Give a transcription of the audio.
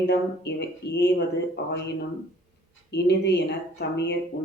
இயைவது ஆயினும் இனிது எனத் தமியர்.